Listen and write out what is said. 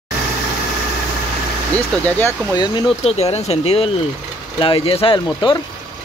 Listo, ya lleva como 10 minutos de haber encendido la belleza del motor.